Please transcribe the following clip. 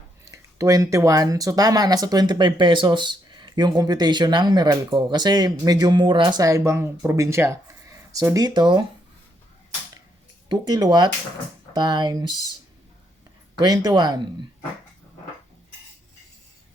21. So tama, nasa 25 pesos yung computation ng Meralco kasi medyo mura sa ibang probinsya. So dito, 2 kilowatt times 21.